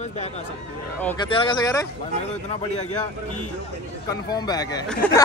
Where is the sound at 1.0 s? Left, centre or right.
Centre.